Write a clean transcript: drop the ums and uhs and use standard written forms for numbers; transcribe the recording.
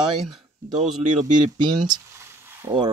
Those little bitty pins or